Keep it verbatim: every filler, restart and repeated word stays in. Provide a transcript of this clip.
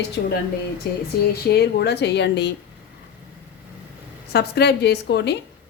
చూడండి, షేర్ కూడా చేయండి, సబ్స్క్రైబ్ చేసుకొని.